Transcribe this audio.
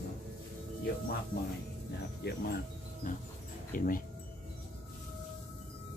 เยอะมากมายนะครับ เยอะมากนะเห็นไหม